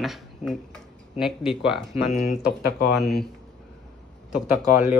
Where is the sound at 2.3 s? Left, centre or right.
Left.